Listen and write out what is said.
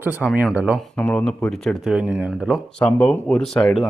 കുറച്ച് സമയമുണ്ടല്ലോ നമ്മളൊന്ന് പൊരിച്ചെടുത്ത് കഴിഞ്ഞ് കഴിഞ്ഞാലുണ്ടല്ലോ സംഭവം ഒരു സൈഡ്.